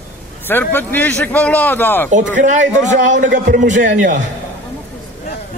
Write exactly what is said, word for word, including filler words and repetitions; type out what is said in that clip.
Serpentnišek pa vlada! Odkraj državnega premoženja.